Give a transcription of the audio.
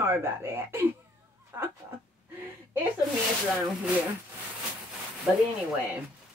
Sorry about that. It's a mess around here. But anyway.